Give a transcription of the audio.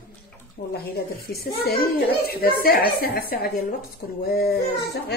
والله الا درت رفيسه سريعة تحضر ساعة ساعة ساعة ديال الوقت تكون واجدة.